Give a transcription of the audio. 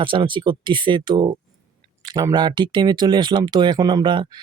নাচানাচি করতেছে। তো আমরা ঠিক টাইমে চলে আসলাম। তো এখন আমরা